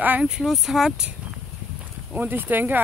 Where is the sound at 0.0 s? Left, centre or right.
Centre.